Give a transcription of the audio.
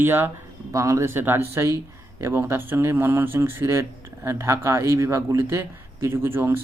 বাংলাদেশের রাজশাহী এবং তার সঙ্গে ময়মনসিংহ, সিলেট, ঢাকা এই বিভাগগুলিতে কিছু কিছু অংশে।